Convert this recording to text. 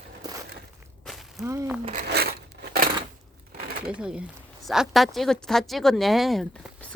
아유, 세상에. 싹 다 찍었네.